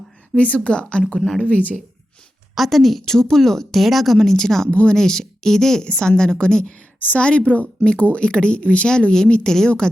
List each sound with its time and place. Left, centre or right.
0.3 s speech: left
2.6 s a woman's voice: centre
4.7 s speech: left
4.9 s a woman's voice: centre